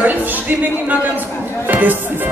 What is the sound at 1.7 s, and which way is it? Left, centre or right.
Speech, right.